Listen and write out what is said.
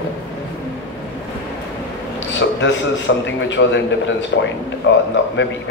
So this is something which was indifference point. No, maybe.